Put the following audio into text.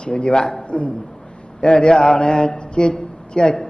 想入来，了后呢，这。